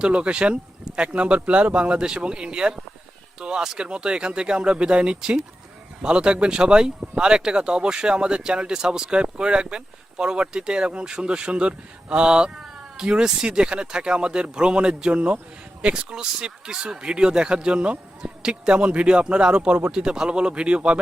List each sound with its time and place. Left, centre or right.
0.0 s speech: centre
12.6 s cat: centre
13.1 s speech: centre